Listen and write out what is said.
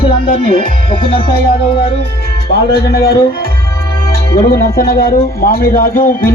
అందరినీ ఒగ్గు నర్సయ్య యాదవ్ గారు, బాలరాజన్న గారు, గొడుగు నర్సన్న గారు, మామిడి రాజు.